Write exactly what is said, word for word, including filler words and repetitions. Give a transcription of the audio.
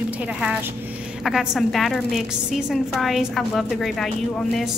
Potato hash. I got some batter mix seasoned fries. I love the Great Value on this.